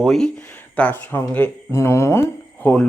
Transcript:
দই, তার সঙ্গে নুন, হলুদ।